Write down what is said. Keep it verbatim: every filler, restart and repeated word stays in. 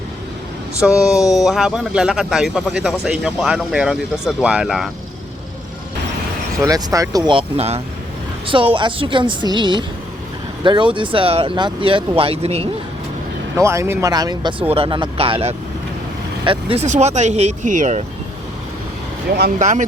So, habang naglalakad tayo, papakita ko sa inyo kung anong meron dito sa Douala. So, let's start to walk na. So, as you can see, the road is uh, not yet widening. No, I mean maraming basura na nagkalat. At this is what I hate here. Yung ang dami.